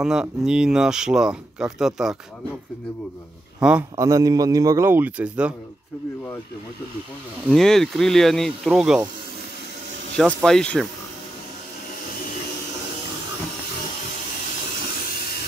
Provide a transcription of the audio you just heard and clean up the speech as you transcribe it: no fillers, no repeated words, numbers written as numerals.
Она не нашла. Как-то так. А? Она не могла улететь, да? Нет, крылья не трогал. Сейчас поищем.